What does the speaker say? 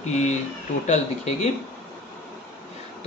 की टोटल दिखेगी।